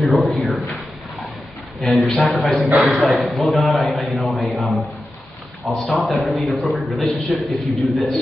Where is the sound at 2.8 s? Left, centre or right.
Right.